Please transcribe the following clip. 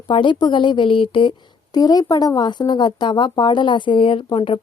படைப்புகளை வெளியிட்டு திரைப்பட வாசனகர்த்தாவா, பாடலாசிரியர் போன்ற.